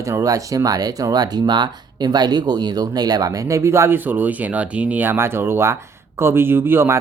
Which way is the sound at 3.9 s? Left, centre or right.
Right.